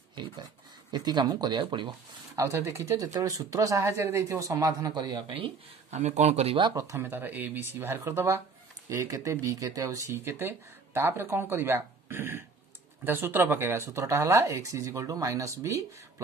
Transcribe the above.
ହେଇପାରେ। ଏତିକି ଆମକୁ କରିବାକୁ ପଡ଼ିବ। ଆଉ ଥରେ ଦେଖିଛ, ଯେତେବେଳେ ସୂତ୍ର ସାହାଯ୍ୟରେ ଦେଇଥିବ ସମାଧାନ କରିବା ପାଇଁ ଆମେ କ'ଣ କରିବା? ପ୍ରଥମେ ତାର ଏ, ବି, ସି ବାହାର କରିଦେବା। ଏ କେତେ, ବି କେତେ ଆଉ ସି କେତେ। ତାପରେ କ'ଣ କରିବା? ତା ସୂତ୍ର ପକେଇବା। ସୂତ୍ରଟା ହେଲା x is equal to minus b।